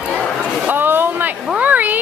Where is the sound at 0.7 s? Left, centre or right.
Right.